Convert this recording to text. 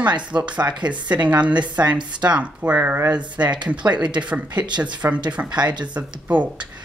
Almost looks like he's sitting on this same stump, whereas they're completely different pictures from different pages of the book.